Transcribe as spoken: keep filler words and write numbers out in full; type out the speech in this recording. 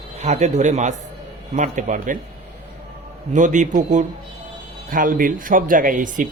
হাতে ধরে মাছ মারতে পারবেন। নদী, পুকুর, খাল, বিল সব জায়গায় এই ছিপ।